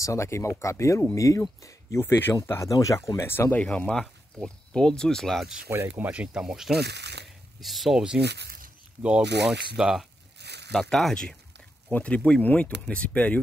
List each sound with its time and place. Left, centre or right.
0.0 s speech: left
2.0 s speech: left
3.5 s speech: centre
5.9 s speech: centre
7.2 s a sound: centre
9.4 s speech: centre
11.9 s speech: centre